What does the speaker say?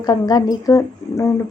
నీకు.